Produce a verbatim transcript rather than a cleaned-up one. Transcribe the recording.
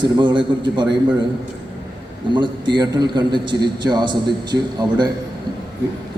സിനിമകളെക്കുറിച്ച് പറയുമ്പോൾ നമ്മൾ തിയേറ്ററിൽ കണ്ട് ചിരിച്ച് ആസ്വദിച്ച് അവിടെ.